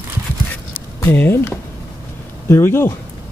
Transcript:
And there we go.